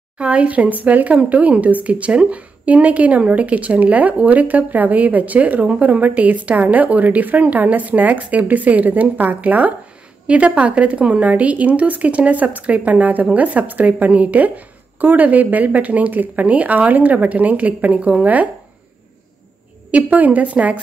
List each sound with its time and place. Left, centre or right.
0.2 s speech: right
19.9 s speech: right